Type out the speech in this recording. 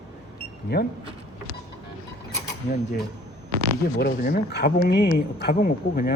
그러면 이제 이게 뭐라고 그러냐면 가봉 없고 그냥.